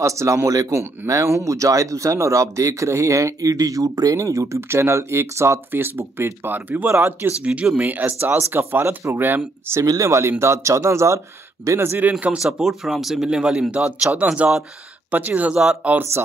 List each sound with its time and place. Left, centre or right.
0.0 s speech: right
4.6 s speech: right
5.7 s speech: right
6.9 s speech: right
7.7 s speech: right
9.8 s speech: right
11.8 s speech: right
12.1 s speech: right
12.4 s speech: centre; by 16.0 s right